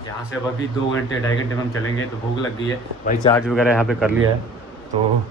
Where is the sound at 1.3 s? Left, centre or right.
Left.